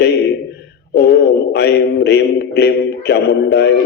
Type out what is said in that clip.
ॐ ऐं ह्रीं क्लीं चामुण्डाय।